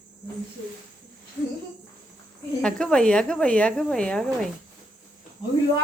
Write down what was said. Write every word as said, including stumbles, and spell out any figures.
अगं बाई, अगं बाई, अगं बाई, अगं बाई.